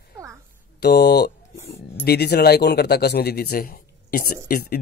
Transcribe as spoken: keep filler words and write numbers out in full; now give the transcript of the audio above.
तो दीदी से लड़ाई कौन करता है, कसमी दीदी से? इस, इस।